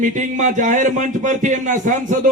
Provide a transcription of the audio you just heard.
મિટિંગમાં જાહેર મંચ પરથી એમના સાંસદો.